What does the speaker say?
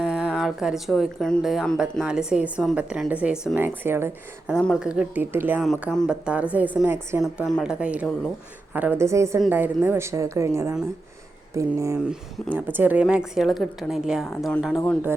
ആൾക്കാർ ചോദിക്കുന്നുണ്ട് 54 സൈസും 52 സൈസും മാക്സികൾ. അത് നമ്മൾക്ക് കിട്ടിയിട്ടില്ല. നമുക്ക് 56 സൈസ് മാക്സിയാണ് ഇപ്പോൾ നമ്മളുടെ കയ്യിലുള്ളൂ. 60 സൈസ് ഉണ്ടായിരുന്നു, പക്ഷേ കഴിഞ്ഞതാണ്. പിന്നെ അപ്പോൾ ചെറിയ മാക്സികൾ കിട്ടണില്ല, അതുകൊണ്ടാണ് കൊണ്ടുവരാൻ.